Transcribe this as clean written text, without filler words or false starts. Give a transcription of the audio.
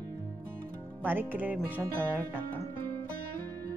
बारीक केलेले मिश्रण तव्यावर टाका.